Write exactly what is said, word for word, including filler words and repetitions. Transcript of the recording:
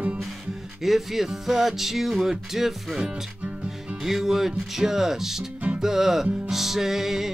If you thought you were different, you were just the same.